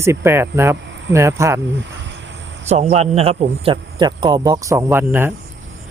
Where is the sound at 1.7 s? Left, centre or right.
Right.